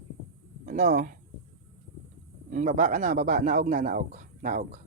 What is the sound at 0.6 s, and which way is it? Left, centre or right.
Speech, right.